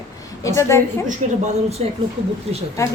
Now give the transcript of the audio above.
এটা দেখেন। 21 ক্যারেটের বাজার হচ্ছে 1,32,000 টাকা।